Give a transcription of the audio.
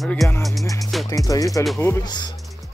Erguer a nave, né? Se atenta aí, velho Rubens.